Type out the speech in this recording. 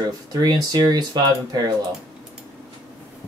3 in series, 5 in parallel.